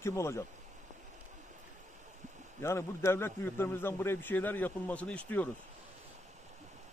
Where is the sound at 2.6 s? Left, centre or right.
Centre.